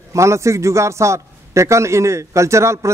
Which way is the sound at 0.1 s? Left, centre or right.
Right.